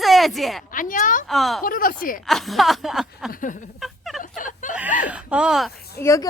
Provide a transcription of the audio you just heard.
해야지. 안녕. 어. 버릇없이. 여기.